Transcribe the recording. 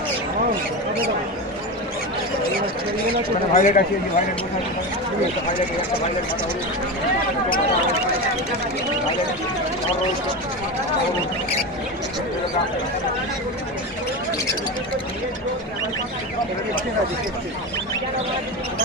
ওখানে ভাইলেট আছে, এই ভাইলেট বসে আছে, ভাইলেট, একটা ভাইলেট মাথা হলুদ।